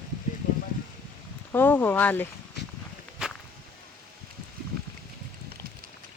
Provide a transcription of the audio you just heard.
हो हो, आले.